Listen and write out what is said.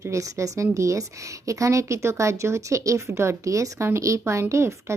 Displacement DS. এখানে কৃতকার্য হচ্ছে F dot DS, কারণ এই পয়েন্টে এফটা।